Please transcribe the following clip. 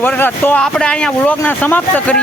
વરસાદ. તો આપણે અહીંયા વ્લોગને સમાપ્ત કરીએ.